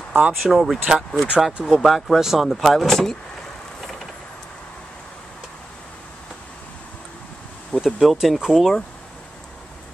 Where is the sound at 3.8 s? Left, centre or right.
Centre.